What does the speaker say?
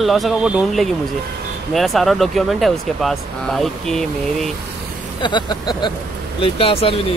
Loss होगा वो ढूंढ लेगी मुझे, मेरा सारा डॉक्यूमेंट है उसके पास, बाइक की, मेरी। इतना आसान भी नहीं।